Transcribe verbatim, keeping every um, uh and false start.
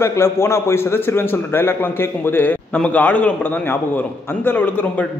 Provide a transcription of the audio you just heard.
பேக்கில் போனா போய் சிதைச்சிருவேன்னு சொல்கிற டைலாக்லாம் கேட்கும்போது நமக்கு ஆடுகளம் படம் தான் ஞாபகம் வரும். அந்த அளவுக்கு ரொம்ப.